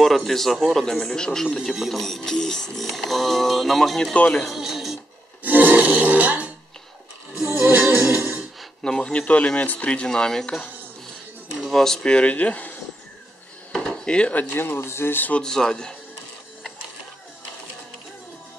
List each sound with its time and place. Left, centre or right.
0.0 s a man's voice: centre
4.0 s speech: left
4.5 s speech: centre
5.4 s a sound: right
7.4 s music: right
8.8 s a man's voice: centre
9.2 s speech: left
10.0 s a man's voice: centre
11.6 s speech: centre
12.0 s speech: left
13.7 s drawer open or close: centre
14.5 s speech: left
15.4 s a man's voice: centre